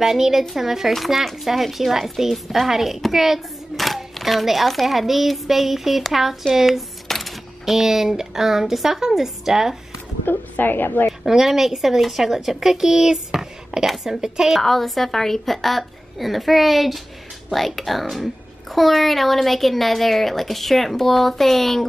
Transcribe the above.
I needed some of her snacks, so I hope she likes these Ohadiugh grits. They also had these baby food pouches and just all kinds of stuff. Oh, sorry, I got blurred. I'm gonna make some of these chocolate chip cookies. I got some potato, all the stuff I already put up in the fridge, like corn. I want to make another, like a shrimp boil thing.